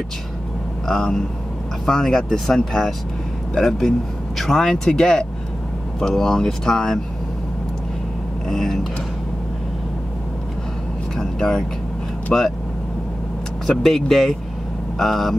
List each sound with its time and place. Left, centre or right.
0.8 s speech: centre
8.5 s speech: centre
11.1 s vehicle: centre
12.3 s speech: centre
13.7 s speech: centre